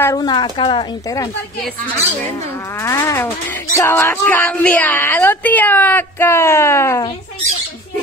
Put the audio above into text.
Dar una a cada integrante. Yes, my friend. Ah, ¿cómo has cambiado, tía Vaca?